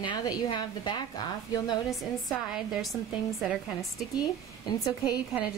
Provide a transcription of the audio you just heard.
Now that you have the back off, you'll notice inside there's some things that are kind of sticky, and it's okay, you kind of